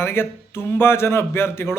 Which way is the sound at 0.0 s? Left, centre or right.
Left.